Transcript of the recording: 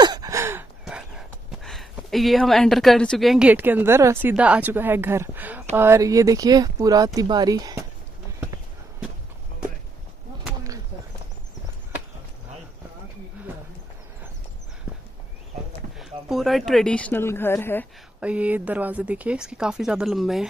ये हम एंटर कर चुके हैं गेट के अंदर और सीधा आ चुका है घर। और ये देखिए पूरा तिबारी। पूरा ट्रेडिशनल घर है। और ये दरवाजे देखिए इसके काफ़ी ज़्यादा लंबे हैं।